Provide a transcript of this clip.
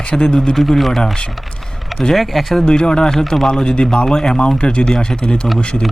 একসাথে দুটো করে অর্ডার আসে। তো যাই হোক, একসাথে দুইটা অর্ডার আসলে তো ভালো, যদি ভালো অ্যামাউন্টের যদি আসে তাহলে তো অবশ্যই।